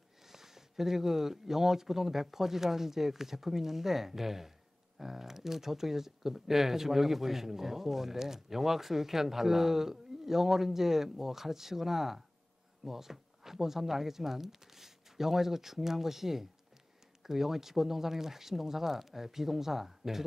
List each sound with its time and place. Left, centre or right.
0.3 s speech: centre